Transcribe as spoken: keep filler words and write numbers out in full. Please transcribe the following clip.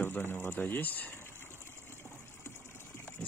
В доме вода есть.